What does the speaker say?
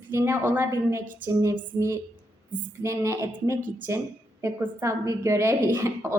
Disipline olabilmek için, nefsimi disipline etmek için ve kutsal bir görev.